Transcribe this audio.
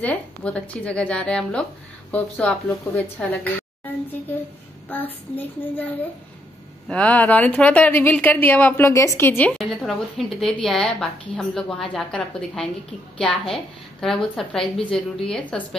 है, बहुत अच्छी जगह जा रहे हैं हम लोग। होप सो आप लोग को भी अच्छा लगे। जी के पास देखने जा रहे। हाँ, रोनी थोड़ा तो रिवील कर दिया, वो आप लोग गेस कीजिए। मैंने थोड़ा बहुत हिंट दे दिया है, बाकी हम लोग वहाँ जाकर आपको दिखाएंगे कि क्या है। थोड़ा बहुत सरप्राइज भी जरूरी है, सस्पेंस।